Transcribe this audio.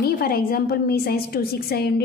For example me size 26 అయి ఉండి.